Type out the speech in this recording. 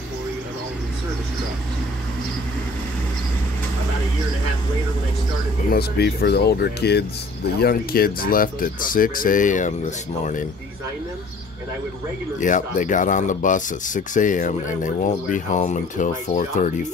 It must be for the older kids. The young kids left at 6 a.m. this morning. Yep, they got on the bus at 6 a.m. and they won't be home until 4:30,